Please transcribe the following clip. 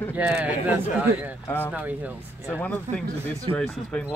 Yeah, that's right, yeah. Snowy hills. So one of the things with this race, there's been